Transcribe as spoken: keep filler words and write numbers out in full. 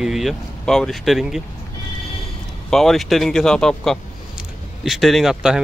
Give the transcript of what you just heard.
हुई है power steering की। पावर स्टीयरिंग के साथ आपका स्टीयरिंग आता है।